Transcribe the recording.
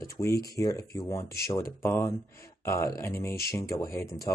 Tweak here. If you want to show the pan animation, go ahead and